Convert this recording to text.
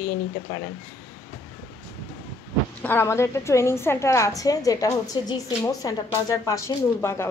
নিতে পারেন। আর আমাদের একটা ট্রেনিং সেন্টার আছে, যেটা হচ্ছে জিসিমো সেন্টার প্লাজার পাশে নূরবাগ।